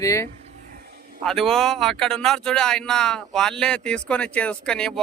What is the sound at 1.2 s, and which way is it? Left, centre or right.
Speech, centre.